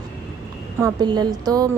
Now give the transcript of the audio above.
మా పిల్లలతో.